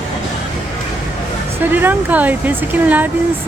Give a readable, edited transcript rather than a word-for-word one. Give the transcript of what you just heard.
스리랑카의 배스킨 라빈스.